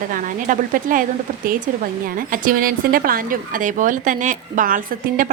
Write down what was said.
കാണാൻ. ഡബിൾ പെറ്റലായതുകൊണ്ട് പ്രത്യേകിച്ച് ഒരു ഭംഗിയാണ്. അച്ചീവ്മെൻറ്റ്സിന്റെ പ്ലാന്റും അതേപോലെ തന്നെ ബാൾസത്തിന്റെ